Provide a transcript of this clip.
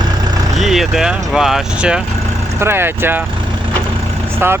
Їде важче. Третя. Став.